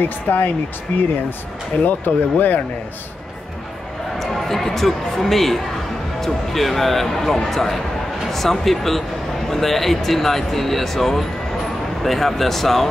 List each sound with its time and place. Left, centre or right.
0.0 s speech: left
4.2 s speech: centre